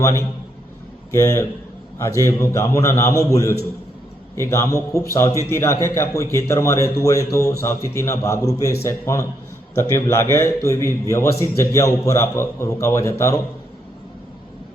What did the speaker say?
કરવાની કે આજે હું ગામોના નામો બોલ્યો છું, એ ગામો ખૂબ સાવચેતી રાખે કે આ કોઈ ખેતરમાં રહેતું હોય તો સાવચેતીના ભાગરૂપે સહેજ પણ તકલીફ લાગે તો એવી વ્યવસ્થિત જગ્યા ઉપર આપ રોકાવા જતા રહો.